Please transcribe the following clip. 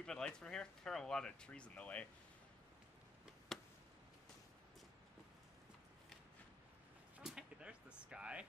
Lights from here? There are a lot of trees in the way. Oh, hey, there's the sky.